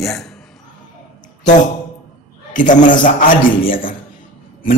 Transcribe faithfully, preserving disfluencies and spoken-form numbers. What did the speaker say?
Ya. Toh kita merasa adil, ya kan.